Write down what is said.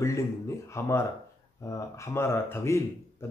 Building ఉంది, హమారా తవీల్.